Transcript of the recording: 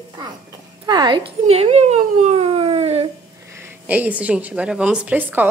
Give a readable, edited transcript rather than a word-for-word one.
Parque. Parque, né, meu amor? É isso, gente. Agora vamos pra escola.